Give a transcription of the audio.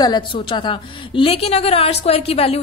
गलत सोचा था। लेकिन अगर are square की वैल्यू